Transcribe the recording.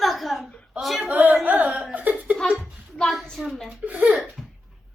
Bakalım. Şimdi Patlatacağım ben.